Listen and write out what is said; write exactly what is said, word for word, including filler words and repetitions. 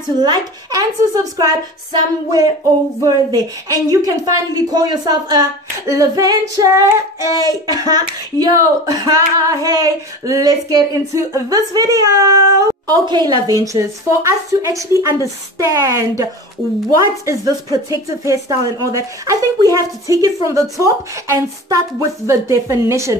To like and to subscribe somewhere over there, and you can finally call yourself a Laventure. Hey, yo, hey, let's get into this video. Okay, Laventures, for us to actually understand what is this protective hairstyle and all that, I think we have to take it from the top and start with the definition.